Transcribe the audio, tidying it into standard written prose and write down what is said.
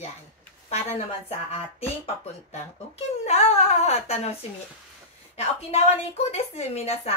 Yan. Para naman sa ating papuntang Okinawa. Tanoshimi. Okinawa ni iko desu, minasan.